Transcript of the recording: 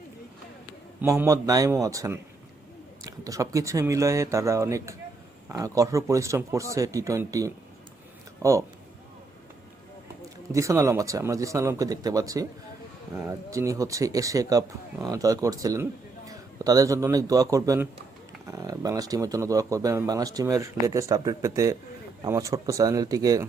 মোহাম্মদ নাইমও আছেন। তো সব কিছু মিলিয়ে তারা অনেক কঠোর পরিশ্রম করছে টি-20। ও জিসান আলম আছে, আমরা জিসান আলমকে দেখতে পাচ্ছি, যিনি হচ্ছে এশিয়া কাপ জয় করছিলেন। তো তাদের জন্য অনেক দোয়া করবেন, বাংলাদেশ টিমের জন্য দোয়া করবেন। বাংলাদেশ টিমের লেটেস্ট আপডেট পেতে আমার ছোট্ট চ্যানেলটিকে।